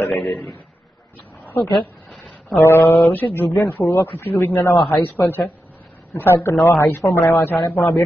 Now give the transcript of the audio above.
શકાય છે. ઓકે ઋષિ, જુબિલન્ટ ફૂડવર્ક 52 વીકના નવા હાઈસ પર છે. ઇનફેક્ટ નવા હાઈસ પણ બનાવ્યા છે અને પણ આ બે.